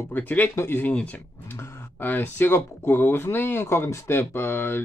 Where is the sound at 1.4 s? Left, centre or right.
Left.